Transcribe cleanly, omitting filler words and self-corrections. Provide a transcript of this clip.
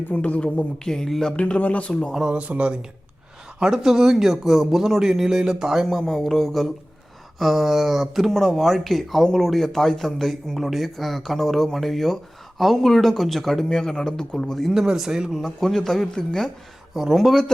படிப்புன்றது ரொம்ப முக்கியம் இல்லை அப்படின்ற மாதிரிலாம் சொல்லுவோம். ஆனால் அதெல்லாம் சொல்லாதீங்க. அடுத்தது இங்கே புதனுடைய நிலையில் தாய்மாமா உறவுகள், திருமண வாழ்க்கை, அவங்களுடைய தாய் தந்தை, உங்களுடைய கணவரோ மனைவியோ அவங்களிடம் கொஞ்சம் கடுமையாக நடந்து கொள்வது, இந்த மாதிரி செயல்கள்லாம் கொஞ்சம் தவிர்த்துங்க. ரொம்பவே.